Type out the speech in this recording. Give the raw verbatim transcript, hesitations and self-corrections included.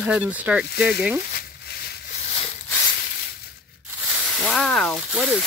Go ahead and start digging. Wow, what is